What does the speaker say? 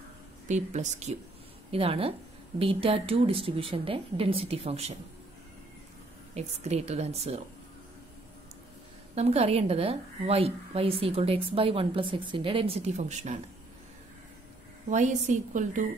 P plus Q. ഇതാണ് beta 2 ഡിസ്ട്രിബ്യൂഷന്റെ density function, x greater than 0. നമുക്കറിയേണ്ടത് y is equal to x by 1 plus എക്സിന്റെ density ഫംഗ്ഷനാണ്. Y is equal to